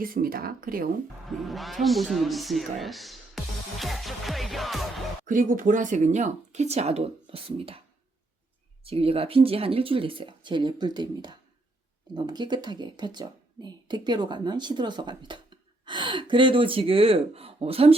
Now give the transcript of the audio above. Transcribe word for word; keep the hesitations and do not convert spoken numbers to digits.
하겠습니다. 크레용. 네, 처음 보신 분도 있으니까요. 그리고 보라색은요, 캐치 아돈 넣습니다. 지금 얘가 핀 지 한 일주일 됐어요. 제일 예쁠 때입니다. 너무 깨끗하게 폈죠. 네, 택배로 가면 시들어서 갑니다. 그래도 지금 어, 삼십.